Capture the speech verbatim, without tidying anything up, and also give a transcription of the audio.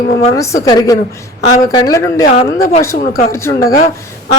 మనస్సు కరిగెను. ఆమె కండ్ల నుండి ఆనంద బాష్పములు కారుచుండగా.